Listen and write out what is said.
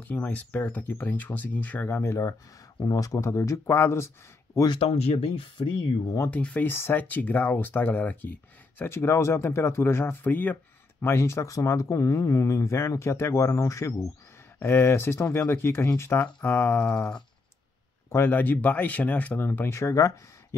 Pouquinho mais perto aqui para a gente conseguir enxergar melhor o nosso contador de quadros. Hoje está um dia bem frio, ontem fez 7 graus, tá, galera, aqui. 7 graus é uma temperatura já fria, mas a gente está acostumado com 1 no inverno, que até agora não chegou. Vocês estão vendo aqui que a gente está a qualidade baixa, né? Acho que está dando para enxergar. E